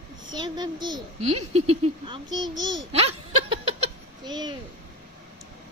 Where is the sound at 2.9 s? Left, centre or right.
Right.